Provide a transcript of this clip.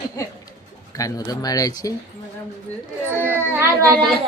કાનું રમાડે છે.